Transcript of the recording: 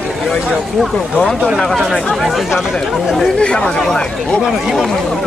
いやいや、どんどん流さないと全然ダメだよ。下まで来ない。今の。